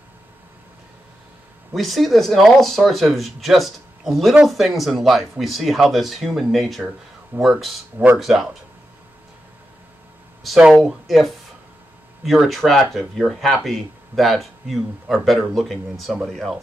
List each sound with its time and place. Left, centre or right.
1.7 s speech: centre
7.3 s speech: right
8.2 s speech: centre
10.4 s speech: centre